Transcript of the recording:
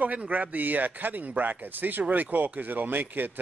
Go ahead and grab the cutting brackets. These are really cool because it'll make it